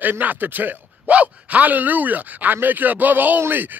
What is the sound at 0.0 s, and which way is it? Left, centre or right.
Speech, right.